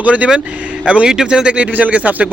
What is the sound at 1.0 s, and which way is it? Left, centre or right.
Speech, centre.